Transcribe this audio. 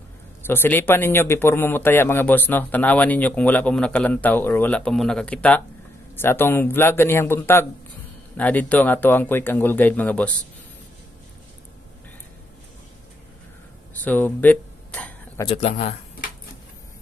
So silipan ninyo before mo mutaya mga boss, no. Tanawan ninyo kung wala pa mo nakalantaw or wala pa mo nakakita sa atong vlog ganihang buntag. Na didto ang ato ang quick angle guide mga boss. So bit kajut lang ha.